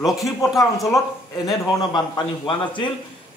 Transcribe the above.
লক্ষীপথাৰ অঞ্চলত এনেধৰণৰ বানপানী হোৱা নাছিল।